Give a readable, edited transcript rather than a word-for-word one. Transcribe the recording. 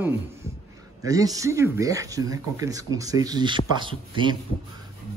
A gente se diverte, né, com aqueles conceitos de espaço-tempo.